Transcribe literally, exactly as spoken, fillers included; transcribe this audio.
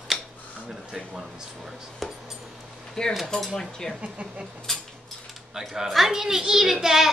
I'm gonna take one of these forks. Here's a whole bunch here. I got it. I'm gonna eat it, Dad.